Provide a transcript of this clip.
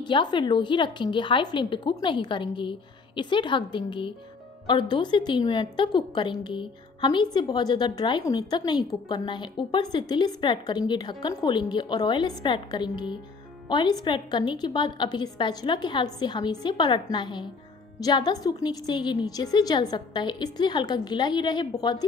या फिर लो ही रखेंगे, हाई फ्लेम पे कुक नहीं करेंगे। इसे ढक देंगे और 2 से 3 मिनट तक कुक करेंगे। हमें इसे बहुत ज़्यादा ड्राई होने तक नहीं कुक करना है। ऊपर से तिल स्प्रेड करेंगे, ढक्कन खोलेंगे और ऑयल स्प्रेड करेंगे। ऑयल स्प्रेड करने के बाद अब एक स्पैचुला के हेल्प से हमें इसे पलटना है। ज़्यादा सूखने से ये नीचे से जल सकता है, इसलिए हल्का गीला ही रहे, बहुत ही।